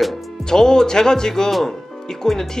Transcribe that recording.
제가 지금 입고 있는.